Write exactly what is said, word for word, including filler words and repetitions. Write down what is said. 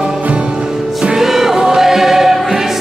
Through every